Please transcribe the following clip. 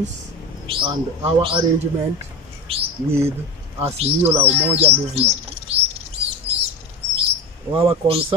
And our arrangement with Azimio la Umoja movement. Our concern.